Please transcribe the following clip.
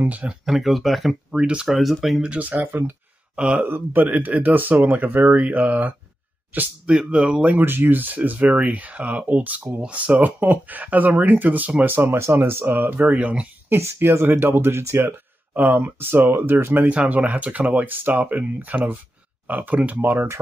And it goes back and redescribes the thing that just happened. But it does so in like a very, just the language used is very old school. So as I'm reading through this with my son, my son is very young. He hasn't hit double digits yet. So there's many times when I have to kind of like stop and kind of put into modern